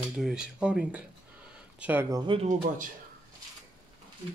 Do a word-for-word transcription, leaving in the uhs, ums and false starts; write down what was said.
Znajduje się o-ring. Trzeba go wydłubać.